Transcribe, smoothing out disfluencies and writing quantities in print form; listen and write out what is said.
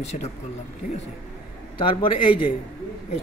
Set up করলাম, ঠিক আছে। তারপরে এই যে এই।